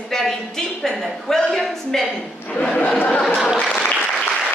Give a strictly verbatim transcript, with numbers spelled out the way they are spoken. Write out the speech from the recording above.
Buried deep in the Quilliam's midden.